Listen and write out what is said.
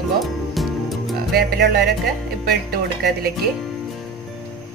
വേപ്പിലുള്ളവരൊക്കെ ഇപ്പോൾ ഇട്ട് കൊടുക്കുക അതിലേക്ക്.